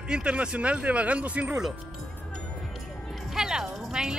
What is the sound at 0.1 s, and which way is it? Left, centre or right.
Speech, right.